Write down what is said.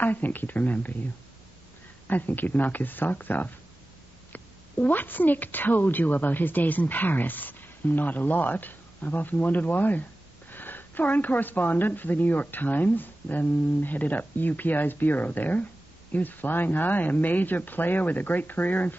I think he'd remember you. I think you'd knock his socks off. What's Nick told you about his days in Paris? Not a lot. I've often wondered why. Foreign correspondent for the New York Times, then headed up UPI's bureau there. He was flying high, a major player with a great career in